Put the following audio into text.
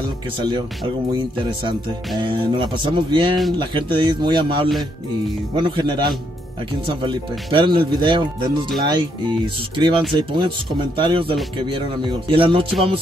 Lo que salió, algo muy interesante. Nos la pasamos bien, la gente de ahí es muy amable y bueno, general, aquí en San Felipe. Esperen el video, denos like y suscríbanse y pongan sus comentarios de lo que vieron, amigos. Y en la noche vamos